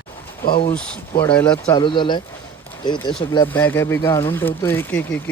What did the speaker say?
पाऊस पडायला चालू झालाय, तर इथे सगळ्या बॅगा बिगा आणून ठेवतो एक एक एक.